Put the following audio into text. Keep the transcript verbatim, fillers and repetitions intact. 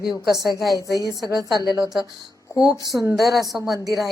View कसं घ्यायचं, हे सगळं चाललेलं होतं. खूप सुंदर असं मंदिर आहे.